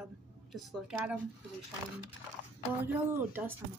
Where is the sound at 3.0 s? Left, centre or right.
Centre.